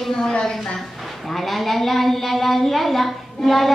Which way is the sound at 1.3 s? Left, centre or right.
Centre.